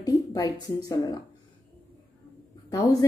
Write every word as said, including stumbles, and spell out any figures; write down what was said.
பைட்ஸ்ன்னு சொல்லலாம். தௌசண்ட்.